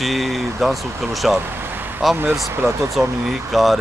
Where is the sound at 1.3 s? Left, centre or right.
Right.